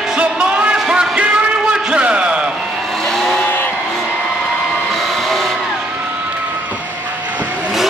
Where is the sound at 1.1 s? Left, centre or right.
Right.